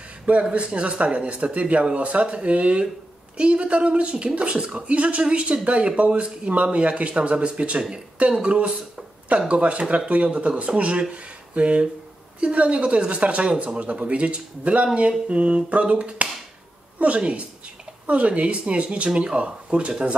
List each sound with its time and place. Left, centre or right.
0.3 s speech: right